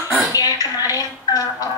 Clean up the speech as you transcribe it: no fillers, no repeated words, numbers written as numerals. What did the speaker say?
Dia kemarin.